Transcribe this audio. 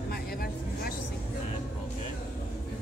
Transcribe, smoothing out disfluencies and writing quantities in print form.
Eu acho sim. É, ok.